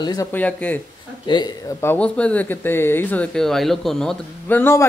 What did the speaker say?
Lisa, pues ya que para vos, pues, de que te hizo, de que bailó con otro. Pero no.